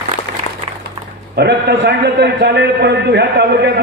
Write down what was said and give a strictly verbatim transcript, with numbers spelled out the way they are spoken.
रक्त सांडलं तरी चालेल, परंतु ह्या तालुक्यात.